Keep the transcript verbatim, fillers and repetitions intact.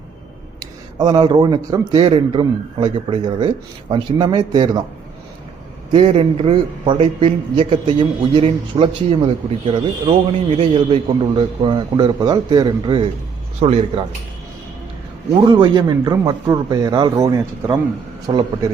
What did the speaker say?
அதனால் ரோஹிணி நட்சத்திரம் தேர் என்றும் அழைக்கப்படுகிறது. அதன் சின்னமே தேர் தான். தேர் என்று படைப்பின் இயக்கத்தையும் உயிரின் சுழற்சியையும் அது குறிக்கிறது. ரோகிணியும் இதே இயல்பை கொண்டுள்ள கொண்டிருப்பதால் தேர் என்று சொல்லியிருக்கிறார்கள். உருள்வையம் என்றும் மற்றொரு பெயரால் ரோஹிணி நட்சத்திரம் சொல்லப்பட்டிருக்கிறது.